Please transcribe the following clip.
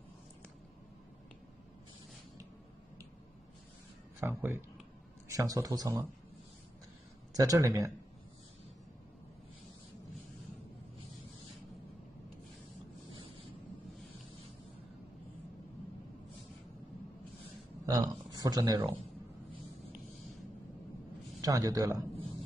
返回，选错图层了，在这里面。复制内容，这样就对了。